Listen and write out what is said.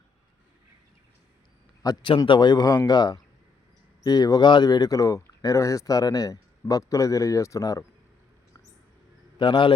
అత్యంత వైభవంగా ఈ ఉగాది వేడుకలు నిర్వహిస్తారని భక్తులు తెలియజేస్తున్నారు. తెనాలి.